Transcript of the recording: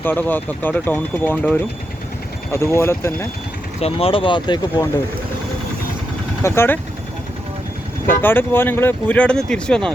കക്കാട് ടൗണിലേക്ക് പോകേണ്ടവരും അതുപോലെ തന്നെ ചെമ്മാട് ഭാഗത്തേക്ക് പോകേണ്ടവരും. കക്കാടേക്ക് പോകാൻ നിങ്ങൾ കൂരിയാട് നിന്ന് തിരിച്ചു വന്നാൽ.